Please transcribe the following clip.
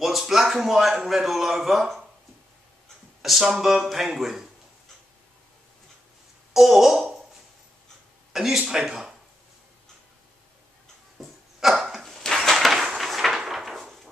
What's black and white and red all over? A sunburnt penguin. Or a newspaper.